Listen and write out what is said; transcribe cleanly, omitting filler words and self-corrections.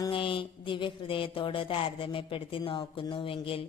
അങ്ങയെ ദിവ്യഹൃദയത്തോട് താരതമ്യപ്പെടുത്തി നോക്കുന്നുവെങ്കിൽ.